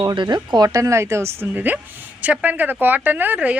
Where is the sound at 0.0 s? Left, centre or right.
Right.